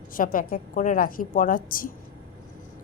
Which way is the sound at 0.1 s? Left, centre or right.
Left.